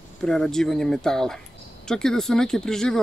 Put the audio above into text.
Prerađivanje metala. Čak i da su neke preživele.